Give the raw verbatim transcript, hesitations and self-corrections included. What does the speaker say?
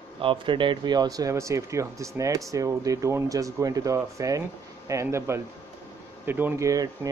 After that, we also have a safety of this net, so they don't just go into the fan and the bulb. They don't get near.